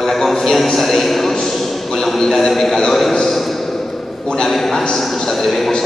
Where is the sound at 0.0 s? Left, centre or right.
Centre.